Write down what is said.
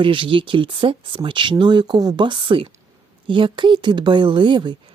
Ж є кільце смачної ковбаси. Який ти дбайливий.